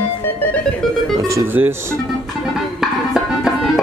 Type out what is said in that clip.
Which is this.